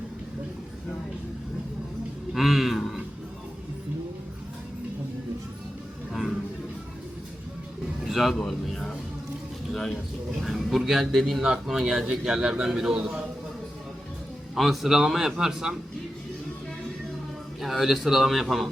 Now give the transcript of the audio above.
Güzel bu arada ya. Güzel gerçekten. Yani burger dediğimde aklıma gelecek yerlerden biri olur. Ama sıralama yaparsam ya öyle sıralama yapamam.